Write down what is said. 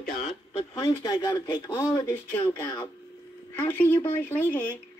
Doc, but first I gotta take all of this junk out. I'll see you boys later.